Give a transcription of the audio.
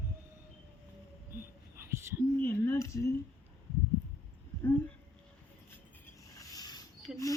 என்னாச்சு? என்ன?